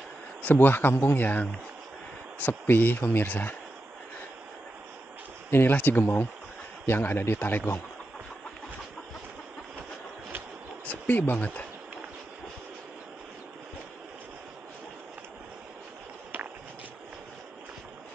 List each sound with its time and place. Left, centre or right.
0.4 s speech: left
2.6 s speech: left
5.5 s speech: left
10.9 s speech: left